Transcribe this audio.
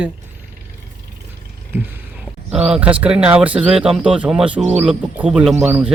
ખાસ કરીને આ વર્ષે જોઈએ તો આમ તો ચોમાસું લગભગ ખૂબ લંબાણું છે.